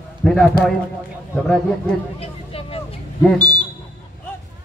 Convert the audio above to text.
Pindah poin sebenarnya Jit.